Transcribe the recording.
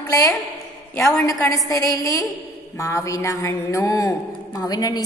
ಮಕ್ಕಳೇ, ಯಾವ ಹಣ್ಣು ಕಾಣಿಸ್ತಾ ಇದೆ ಇಲ್ಲಿ? ಮಾವಿನ ಹಣ್ಣು. ಮಾವಿನ ಹಣ್ಣು.